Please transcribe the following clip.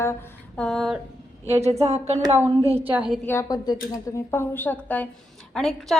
याचे झाकण लावून घ्यायचे आहेत या पद्धतीनं तुम्ही पाहू शकताय. आणि एक